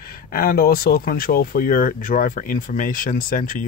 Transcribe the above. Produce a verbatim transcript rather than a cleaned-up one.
And also control for your driver information center.